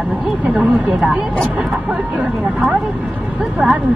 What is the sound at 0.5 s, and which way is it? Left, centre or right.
Speech, centre.